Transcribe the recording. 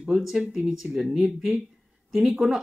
বলছেন তিনি ছিলেন নির্ভীক, তিনি কোনো